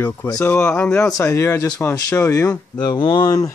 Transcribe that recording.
Real quick. So on the outside here, I just want to show you the one